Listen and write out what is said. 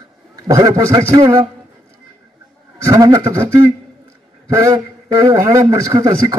ভালো পোশাক ছিল না, সামান্য একটা ধুতি পরে এই 1 নম্বর স্কুল তার শিক্ষক।